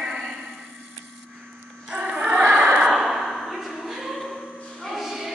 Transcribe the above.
Which one?